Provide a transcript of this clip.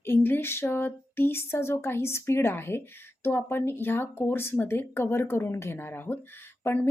English 30चा जो काही speed आहे तो आपण ह्या कोर्समध्ये कवर करून घेणार आहोत. पण मी.